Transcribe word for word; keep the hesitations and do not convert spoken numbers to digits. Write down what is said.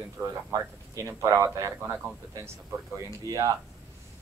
Dentro de las marcas que tienen para batallar con la competencia, porque hoy en día.